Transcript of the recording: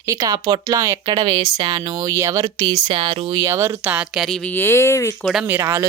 ఇక ఆ పొట్లం ఎక్కడ వేశాను, ఎవరు తీశారు, ఎవరు తాకారు, ఇవి ఏవి కూడా మీరు.